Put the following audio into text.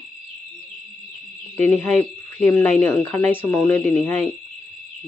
दिनैहाय फिल्म नायनो ओंखारनाय समावनो दिनैहाय।